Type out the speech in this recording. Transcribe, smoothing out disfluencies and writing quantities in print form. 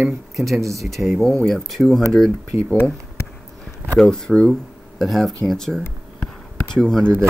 Contingency table, we have 200 people go through that have cancer, 200 that